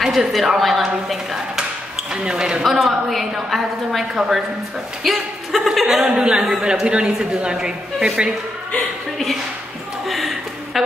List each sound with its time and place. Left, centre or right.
0.0 s a woman's voice: centre
2.2 s a woman's voice: centre
6.0 s a woman's voice: centre
10.0 s a sound: centre